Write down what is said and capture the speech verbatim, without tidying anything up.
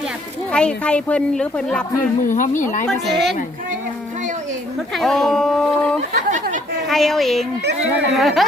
ใครใครเพิ่นหรือเพิ่นรับมา มือเขามีหลายภาษา ใครเอาเอง โอ้ใครเอาเอง